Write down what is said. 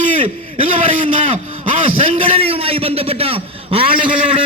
എന്ന് പറയുന്ന ആ സംഘടനയുമായി ബന്ധപ്പെട്ട ആളുകളോട്.